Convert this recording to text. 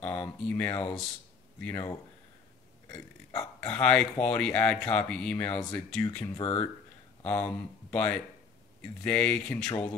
emails, you know, high quality ad copy emails that do convert, but they control the